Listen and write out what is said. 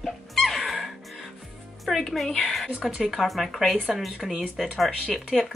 Frig me. I'm just going to carve my crease and I'm just going to use the Tarte Shape Tape.